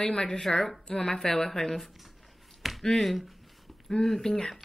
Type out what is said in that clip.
My dessert, one of my favorite things. Piña.